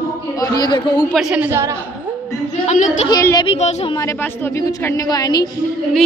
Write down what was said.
और ये देखो ऊपर से नज़ारा। हम लोग तो खेल रहे हैं because हमारे पास तो अभी कुछ करने को है नहीं।